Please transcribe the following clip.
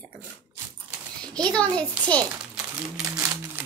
He's on his 10th.